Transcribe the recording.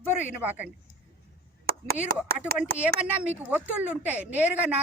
ఎవ్వరు ఇనబాకండి. మీరు అటువంటి ఏమన్నా మీకు ఒత్తిళ్ళు ఉంటే నేరుగా నా